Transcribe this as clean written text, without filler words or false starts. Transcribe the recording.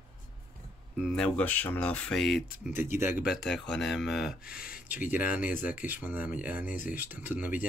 Ne ugassam le a fejét, mint egy idegbeteg, hanem csak így ránézek, és mondanám, hogy elnézést, nem tudna vigyázni.